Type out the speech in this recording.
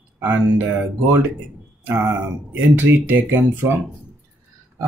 And gold entry taken from.